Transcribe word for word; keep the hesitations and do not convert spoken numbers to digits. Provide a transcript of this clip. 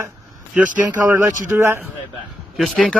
Your skin color lets you do that? Your skin color?